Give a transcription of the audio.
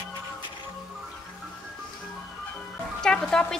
ចាបន្ទាប់ពី